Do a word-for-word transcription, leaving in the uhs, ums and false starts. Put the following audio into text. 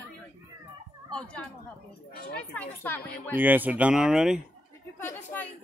Oh, John will help you. Did you guys find a spot where you went? You guys are done already? Did you find a spot?